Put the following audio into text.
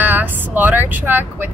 A slaughter truck with